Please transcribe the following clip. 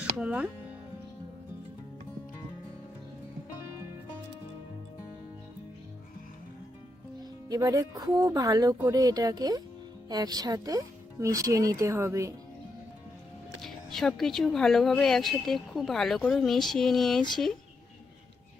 সময়। এবারে খুব ভালো করে এটাকে একসাথে মিশিয়ে নিতে হবে। সব কিছু ভালোভাবে একসাথে খুব ভালো করে মিশিয়ে নিয়েছি।